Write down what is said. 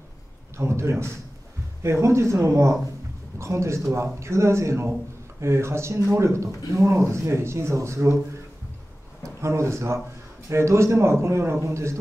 と思っております。本日のコンテストは、九大生の発信能力というものをですね、審査をするものですが、どうしてもこのようなコンテスト。